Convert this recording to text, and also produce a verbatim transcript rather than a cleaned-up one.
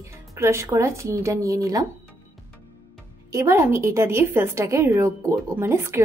Crush করা চিনিটা নিয়ে নিলাম। এবার আমি এটা দিয়ে ফেসটাকে রব করব, মানে।